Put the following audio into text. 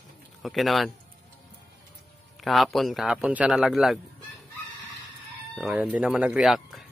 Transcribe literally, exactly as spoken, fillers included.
Okay naman. Kahapon, kahapon siya nalaglag. So, ayan, di naman nag-react.